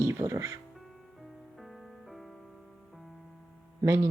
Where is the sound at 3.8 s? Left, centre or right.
Right.